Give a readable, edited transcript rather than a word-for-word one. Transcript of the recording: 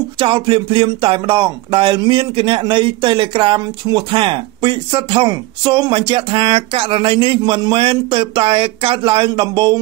ចោលភ្លាមៗតែម្ដង ដែលមានគណនី Telegram ឈ្មោះថាពិសិដ្ឋហុង។ សូមបញ្ជាក់ថាករណីនេះមិនមែនទើបតែកើតឡើងដំបូង។